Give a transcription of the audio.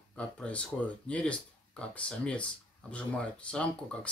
Как происходит нерест, как самец обжимает самку, как